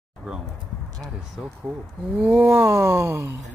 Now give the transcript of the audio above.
Grown. That is so cool. Whoa.